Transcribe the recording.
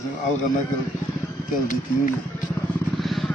আলগা নারকেল তেল দিতে হইলে।